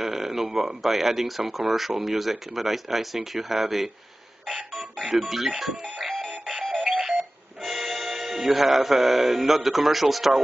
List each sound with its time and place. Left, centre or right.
0.0 s speech: centre
5.9 s music: centre